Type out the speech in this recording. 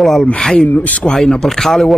Walaal, maxaynu isku haynaa? Bal kaale.